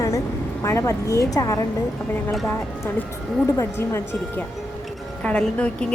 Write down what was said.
മഴ പതിയെ ചാറുണ്ട്. അപ്പോൾ ഞങ്ങളിതാ നല്ല ചൂട് ബജ്ജിയും വാങ്ങിച്ചിരിക്കുക. കടലിൽ നോക്കി.